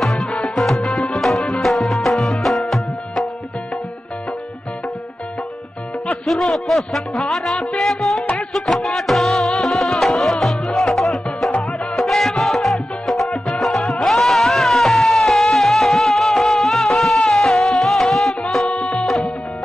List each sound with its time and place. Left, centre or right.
0.0 s music: centre
6.5 s music: centre
18.8 s music: centre